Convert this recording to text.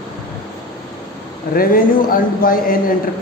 Revenue earned by an enterprise.